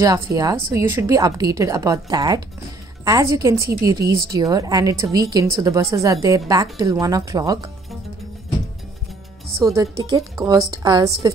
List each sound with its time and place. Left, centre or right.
0.0 s a woman's voice: centre
9.6 s a woman's voice: centre